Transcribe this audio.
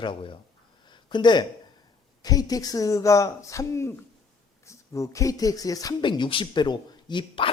더라고요. 근데 KTX가 KTX의 360배로 이 빠른